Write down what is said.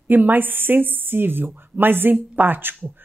e mais sensível, mais empático.